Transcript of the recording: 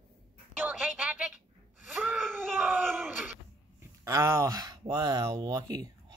You okay, Patrick? Finland! Oh, wow, lucky.